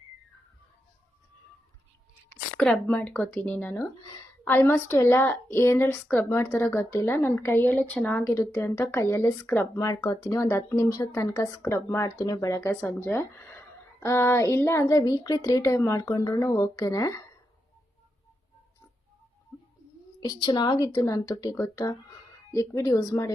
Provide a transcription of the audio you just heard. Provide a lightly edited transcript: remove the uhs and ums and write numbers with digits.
Scrub ಮಾಡ್ಕೋತೀನಿ ನಾನು. Almost ಎಲ್ಲ ಏನಲ್ಲಿ ಸ್ಕ್ರಬ್ ಮಾಡ್ತಾರೋ ಗೊತ್ತಿಲ್ಲ, ನನ್ನ ಕೈಯಲ್ಲೇ ಚೆನ್ನಾಗಿರುತ್ತೆ ಅಂತ ಕೈಯಲ್ಲೇ ಸ್ಕ್ರಬ್ ಮಾಡ್ಕೋತೀನಿ. ಒಂದು 10 ನಿಮಿಷದ ತನಕ ಸ್ಕ್ರಬ್ ಮಾಡ್ತೀನಿ ಬೆಳಗ್ಗೆ ಸಂಜೆ. ಇಲ್ಲ ಅಂದರೆ ವೀಕ್ಲಿ 3 ಟೈಮ್ ಮಾಡ್ಕೊಂಡ್ರೂ ಓಕೆನೆ. ಎಷ್ಟು ಚೆನ್ನಾಗಿತ್ತು ನನ್ನ ತುಟಿ ಗೊತ್ತಾ, ಲಿಕ್ವಿಡ್ ಯೂಸ್ ಮಾಡಿ.